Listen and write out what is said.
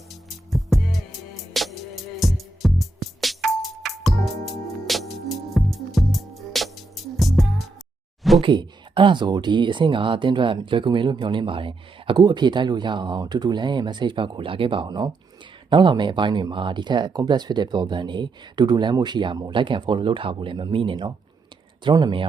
Okay အဲ့ဒါဆိုဒီအဆင့်ကအသင့်အတွက်လွယ်ကူမယ်လို့မျှော်လင့်ပါတယ်အခုအဖြေတိုက်လို့ရအောင်တူတူလန်းရဲ့ message box ကိုလာခဲ့ပါအောင်နော်နောက်လာမယ့်အပိုင်းတွေမှာဒီထက် complex ဖြစ်တဲ့ problem တွေတူတူလမ်းမှုရှိရမို့ like and follow လုပ်ထားဖို့လည်းမမေ့နဲ့နော်ကျွန်တော်နာမည်က။